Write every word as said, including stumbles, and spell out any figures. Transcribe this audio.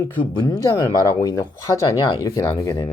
그 문장을 말하고 있는 화자냐, 이렇게 나누게 되는.